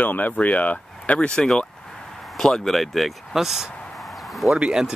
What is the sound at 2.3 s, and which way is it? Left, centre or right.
Speech, centre.